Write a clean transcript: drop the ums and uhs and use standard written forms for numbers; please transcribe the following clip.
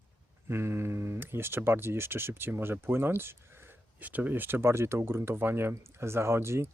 Jeszcze bardziej, jeszcze szybciej może płynąć. Jeszcze bardziej to ugruntowanie zachodzi.